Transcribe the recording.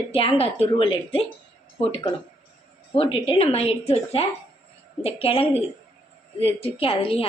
தேங்காய் துருவல் எடுத்து போட்டுக்கணும். போட்டுட்டு நம்ம எடுத்து வச்ச இந்த கிழங்கு இதை தூக்கி அதுலேயும்.